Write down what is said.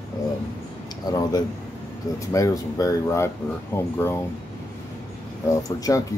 I don't know, that the tomatoes were very ripe or homegrown. For Chunky,